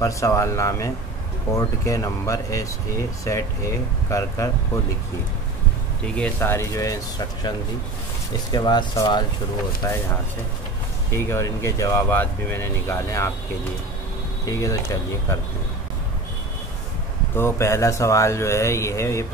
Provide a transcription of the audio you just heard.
पर सवालनामे कोड के number SA set A कर कर को लिखिए। ठीक है, सारी जो है इंस्ट्रक्शन दी। इसके बाद सवाल शुरू होता है यहाँ से। ठीक है, और इनके जवाबात भी मैंने निकाले हैं आपके लिए। ठीक है, तो चलिए करते हैं। तो पहला सवाल जो है ये है, ये।